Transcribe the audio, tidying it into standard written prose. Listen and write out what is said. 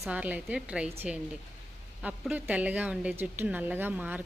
సార్లు అయితే ట్రై చేయండి. అప్పుడు తెల్లగా ఉండే జుట్టు నల్లగా మారుతుంది.